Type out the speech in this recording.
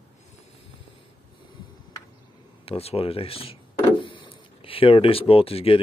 That's what it is. Here this boat is getting